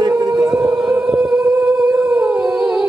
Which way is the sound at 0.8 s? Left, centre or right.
Centre.